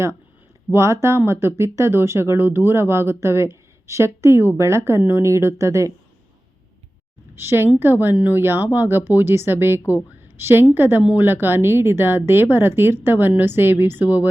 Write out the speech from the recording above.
ವಾತ ಮತ್ತು ಪಿತ್ತ ದೋಷಗಳು ದೂರವಾಗುತ್ತವೆ. ಶಕ್ತಿಯು ಬೆಳಕನ್ನು ನೀಡುತ್ತದೆ. ಶಂಖವನ್ನು ಯಾವಾಗ ಪೂಜಿಸಬೇಕು? ಶಂಖದ ಮೂಲಕ ನೀಡಿದ ದೇವರ ತೀರ್ಥವನ್ನು ಸೇವಿಸುವವರು.